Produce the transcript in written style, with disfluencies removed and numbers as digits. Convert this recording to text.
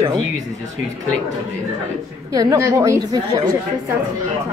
Views is just who's clicked on it, isn't it? Yeah, not what individual. Watch it for a certain amount of time.